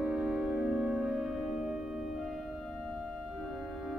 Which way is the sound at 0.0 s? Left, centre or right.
Centre.